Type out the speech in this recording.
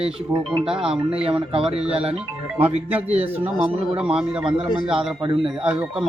చేసి పోకుండా ఆ ఉన్న ఏమైనా కవర్ చేయాలని మా విజ్ఞప్తి చేస్తున్నాం. మమ్మల్ని కూడా మా మీద వందల మంది ఆధారపడి ఉన్నది. అది ఒక్క.